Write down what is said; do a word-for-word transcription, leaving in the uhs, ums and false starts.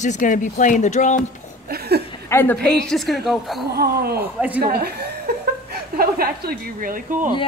Just gonna be playing the drums, and the paint's just gonna go whoa as you go. That, that would actually be really cool. Yeah.